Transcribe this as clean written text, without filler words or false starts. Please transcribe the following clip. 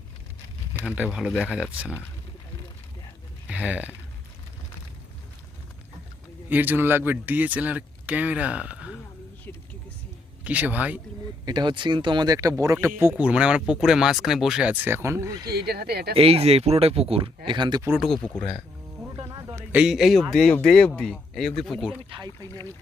এখানটায় ভালো দেখা যাচ্ছে না। হ্যাঁ, এর জন্য লাগবে ডিএসএলআর ক্যামেরা। কিসে ভাই? এটা হচ্ছে কিন্তু আমাদের একটা বড় একটা পুকুর, মানে আমার পুকুরের মাঝখানে বসে আছে এখন। এই যে পুরোটাই পুকুর, এখান থেকে পুরোটুকু পুকুর। হ্যাঁ, এই এই অবধি, এই অবধি, এই অবধি, এই অবধি পুকুর।